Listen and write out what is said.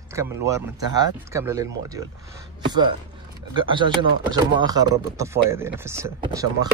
تكمل ال wire من تحت، تكمل لل module. عشان شنو؟ عشان ما أخرب الطفايه ذي نفسها، عشان ما.